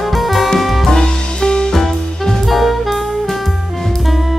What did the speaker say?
(no speech)